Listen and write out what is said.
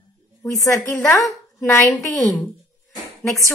We circle the 19. Next.